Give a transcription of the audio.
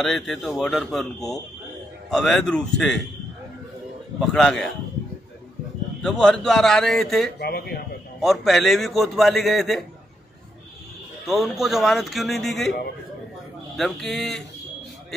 रहे थे तो बॉर्डर पर उनको अवैध रूप से पकड़ा गया। जब वो हरिद्वार आ रहे थे और पहले भी कोतवाली गए थे तो उनको जमानत क्यों नहीं दी गई, जबकि।